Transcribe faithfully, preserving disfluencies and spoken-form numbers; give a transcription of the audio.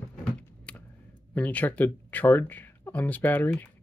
When you check the charge on this battery,